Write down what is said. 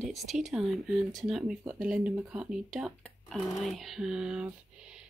It's tea time, and tonight we've got the Linda McCartney duck. I have